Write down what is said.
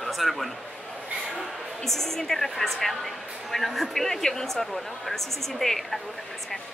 Pero sabe bueno. Y sí se siente refrescante. Bueno, apenas llevo un sorbo, ¿no? Pero sí se siente algo refrescante.